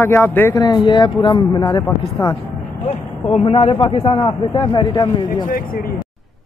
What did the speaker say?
कि आप देख रहे हैं ये है पूरा मीनार पाकिस्तान। और मीनार पाकिस्तान आप देते हैं मैरीटाइम म्यूजियम। एक सीढ़ी।